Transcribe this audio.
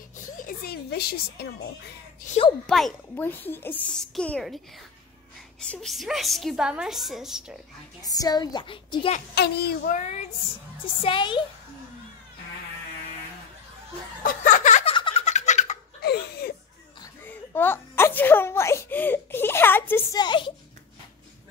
He is a vicious animal. He'll bite when he is scared. He was rescued by my sister. So yeah, do you got any words to say? Well, that's what he had to say.